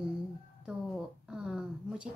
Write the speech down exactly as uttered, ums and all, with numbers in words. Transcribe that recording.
तो आ, मुझे।